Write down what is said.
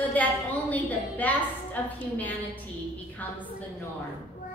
So that only the best of humanity becomes the norm.